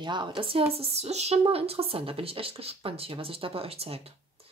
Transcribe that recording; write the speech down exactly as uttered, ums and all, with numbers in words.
Ja, aber das hier ist, ist, ist schon mal interessant. Da bin ich echt gespannt hier, was sich da bei euch zeigt.